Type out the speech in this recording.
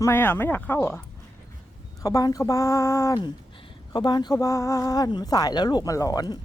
ทำไมอ่ะ ไม่อยากเข้าเหรอ เข้าบ้านเข้าบ้าน เข้าบ้านเข้าบ้านมันสายแล้วลูกมันร้อน